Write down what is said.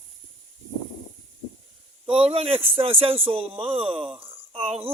Doğrudan ekstrasens olmaq ağır.